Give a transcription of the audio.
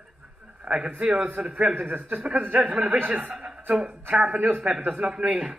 I can see you're sort of preempting this. Just because a gentleman wishes to tear up a newspaper does not mean.